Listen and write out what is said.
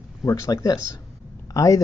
Works like this.